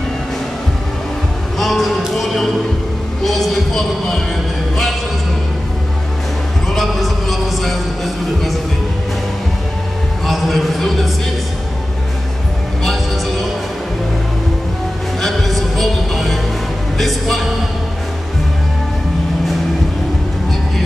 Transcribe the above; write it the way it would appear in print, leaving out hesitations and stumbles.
Mounting the podium, closely followed by the Vice Chancellor and other principal officers of this university. As they resume their seats, the Vice Chancellor, ably supported by his wife of the